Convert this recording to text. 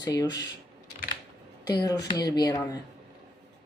Już tych róż nie zbieramy.